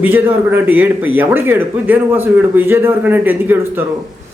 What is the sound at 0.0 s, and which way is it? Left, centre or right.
Speech, centre.